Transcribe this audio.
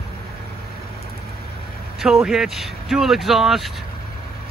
Tow hitch, dual exhaust.